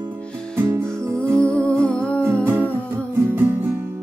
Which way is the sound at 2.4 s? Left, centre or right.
Right.